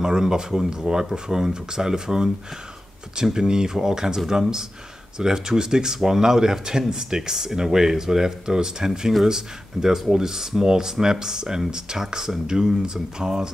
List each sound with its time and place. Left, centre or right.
0.0 s speech: centre